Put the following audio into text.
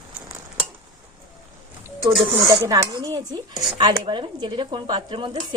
তো দেখুন এটাকে নামিয়ে নিয়েছি। আর এবার আমি জেলিটা কোন পাত্রের মধ্যে